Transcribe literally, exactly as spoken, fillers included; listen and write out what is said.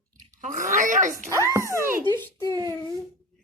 Hayır. Aa, düştüm.